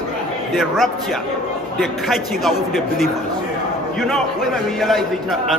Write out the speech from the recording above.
The rapture, the catching of the believers. You know, whether we realize it or